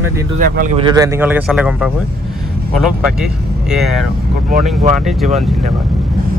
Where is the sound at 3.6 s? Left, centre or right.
Centre.